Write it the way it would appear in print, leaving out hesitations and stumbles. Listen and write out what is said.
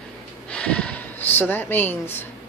So that means